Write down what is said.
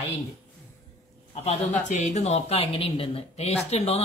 ഉണ്ട്. അപ്പൊ അതൊന്ന് ചെയ്ത് നോക്കാം എങ്ങനെയുണ്ടെന്ന്, ടേസ്റ്റ് ഉണ്ടോന്ന്.